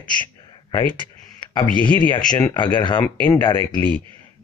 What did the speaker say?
Right. अब यही reaction अगर हम इनडायरेक्टली